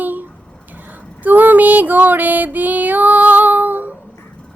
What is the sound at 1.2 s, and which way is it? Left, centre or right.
Female singing, right.